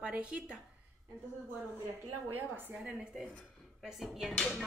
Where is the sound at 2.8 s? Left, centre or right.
Centre.